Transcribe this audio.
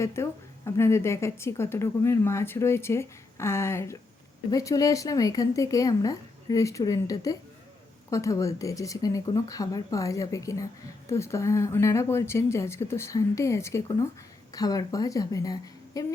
তেও আপনাদের দেখাচ্ছি কত রকমের মাছ রয়েছে। আর এবার চলে আসলাম এখান থেকে আমরা রেস্টুরেন্টটাতে কথা বলতে, যে সেখানে কোনো খাবার পাওয়া যাবে কি না। তো ওনারা বলছেন যে আজকে তো সানডে, আজকে কোনো খাবার পাওয়া যাবে না। এমনি।